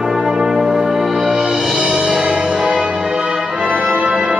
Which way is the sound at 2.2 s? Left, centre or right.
Right.